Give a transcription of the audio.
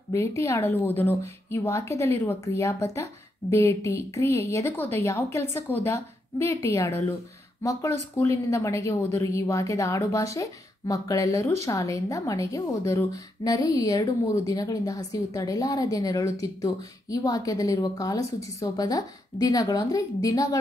ಬೇಟೆಯಾಡಲು ಹೋದನು. ಈ ವಾಕ್ಯದಲ್ಲಿರುವ ಕ್ರಿಯಾಪದ ಭೇಟಿ. ಕ್ರಿಯೆ ಎದಕ್ಕೆ ಹೋದ, ಯಾವ ಕೆಲಸಕ್ಕೆ ಹೋದ? ಬೇಟೆಯಾಡಲು. ಮಕ್ಕಳು ಸ್ಕೂಲಿನಿಂದ ಮನೆಗೆ ಹೋದರು. ಈ ವಾಕ್ಯದ ಆಡುಭಾಷೆ ಮಕ್ಕಳೆಲ್ಲರೂ ಶಾಲೆಯಿಂದ ಮನೆಗೆ ಹೋದರು. ನರಿಯು 2-3 ದಿನಗಳಿಂದ ಹಸಿವು ತಡೆಯಲಾರದೆ ನೆರಳುತ್ತಿತ್ತು. ಈ ವಾಕ್ಯದಲ್ಲಿರುವ ಕಾಲ ಸೂಚಿಸುವ ಪದ ದಿನಗಳು, ಅಂದರೆ ದಿನಗಳ.